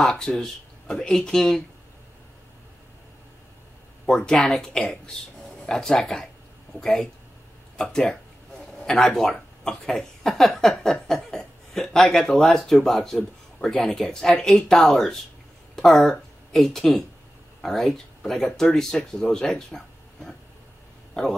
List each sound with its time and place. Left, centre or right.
0.0 s speech: centre
4.1 s speech: centre